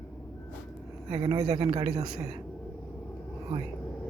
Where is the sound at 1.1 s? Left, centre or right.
Right.